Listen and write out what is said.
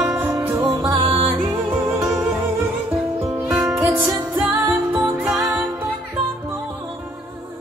Domani che c'è tempo, tempo, tempo.